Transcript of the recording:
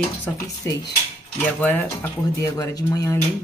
Só fiz 6. E agora, acordei agora de manhã, lembrei.